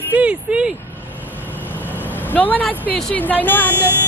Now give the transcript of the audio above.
See. No one has patience. I know I'm the.